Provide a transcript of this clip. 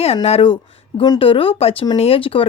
అన్నారు. గుంటూరు పశ్చిమ నియోజకవర్గ.